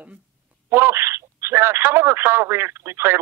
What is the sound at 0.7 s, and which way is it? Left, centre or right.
Speech, right.